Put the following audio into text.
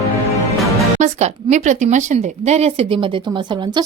नमस्कार, मी प्रतिमा शिंदे. धैर्य सिद्धीमध्ये तुम्हा सर्वांचं.